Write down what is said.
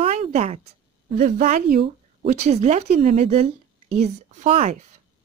Find that the value which is left in the middle is 5.